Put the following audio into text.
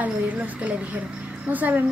Al oír los que le dijeron: No sabemos.